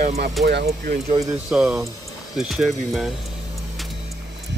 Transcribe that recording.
My boy, I hope you enjoy this Chevy, man.